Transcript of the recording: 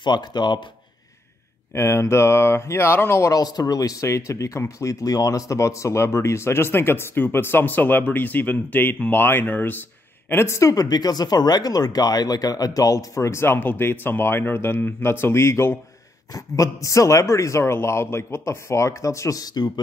Fucked up. And, yeah, I don't know what else to really say, to be completely honest, about celebrities. I just think it's stupid. Some celebrities even date minors. And it's stupid because if a regular guy, like an adult, for example, dates a minor, then that's illegal. But celebrities are allowed. Like, what the fuck? That's just stupid.